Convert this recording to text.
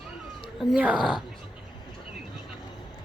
아니야.